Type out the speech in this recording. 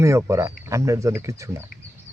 অপরাধ, আপনার জন্য কিচ্ছু না।